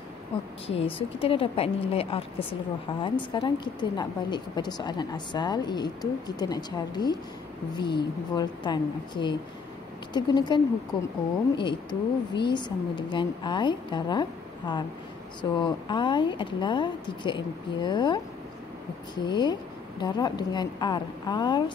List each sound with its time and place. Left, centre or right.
0.7 s a woman's voice: left